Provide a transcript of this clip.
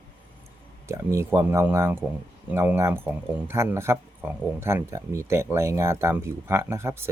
จะมีความเงางามขององค์ท่านนะครับ ขององค์ท่านจะมีแตกลายงาตามผิวพระนะครับ